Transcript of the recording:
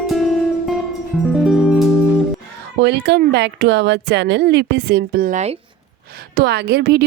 Welcome back to our channel Lipi Simple Life. তো আগের video.